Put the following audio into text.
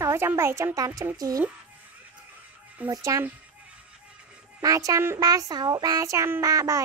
6, 107, 108, 109, 100, 336, 337.